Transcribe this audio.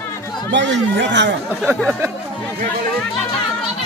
Ma ni ya kha.